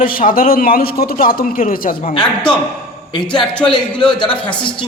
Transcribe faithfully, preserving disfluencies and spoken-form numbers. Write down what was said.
সাধারণ মানুষ কতটা আতঙ্কে রয়েছে আজ ভাঙড়ে? একদম, এটা অ্যাকচুয়ালি এইগুলো যারা ফ্যাসিস্ট।